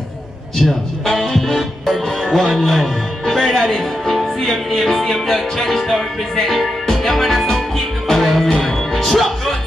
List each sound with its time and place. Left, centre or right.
0.6 s speech: centre
8.5 s music: centre